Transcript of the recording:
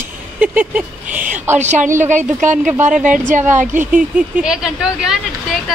और शानी लुगाई दुकान के बाहर बैठ जावे आके। 1 घंटा हो गया ना देखता।